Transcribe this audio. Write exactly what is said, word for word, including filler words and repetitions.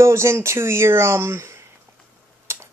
Goes into your um.